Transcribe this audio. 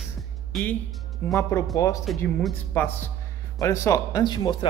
E uma proposta de muito espaço. Olha só, antes de mostrar